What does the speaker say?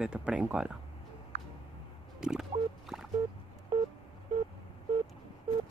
Kita prank call lah.